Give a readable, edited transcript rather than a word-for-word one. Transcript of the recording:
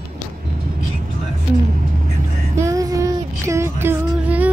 Keep left, and then keep left.